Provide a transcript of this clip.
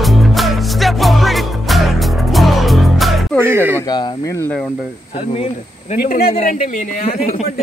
Step up, bring it. வெளியில மக்கா மீன்ல உண்டு. கிட்டுனது ரெண்டு மீன்.